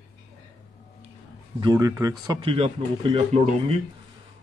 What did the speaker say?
जोड़ी ट्रैक, सब चीज़ें आप लोगों के लिए अपलोड होंगी।